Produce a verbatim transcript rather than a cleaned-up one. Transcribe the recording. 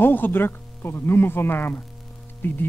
Hoge druk tot het noemen van namen, die